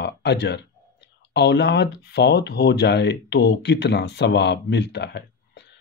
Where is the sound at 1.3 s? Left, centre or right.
Left.